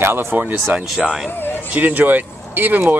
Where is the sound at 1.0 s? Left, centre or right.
Centre.